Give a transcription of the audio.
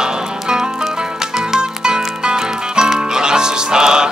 Do nad se